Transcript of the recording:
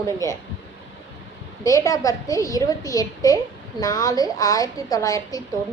3ங்க. Date of birth 28/4/1990.